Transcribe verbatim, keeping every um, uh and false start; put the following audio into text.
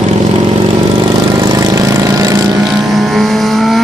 (no speech)